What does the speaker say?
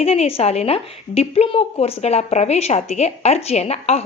5ನೇ ಸಾಲಿನ ಡಿಪ್ಲೊಮೊ ಕೋರ್ಸ್ಗಳ ಪ್ರವೇಶಾತಿಗೆ ಅರ್ಜಿಯನ್ನು.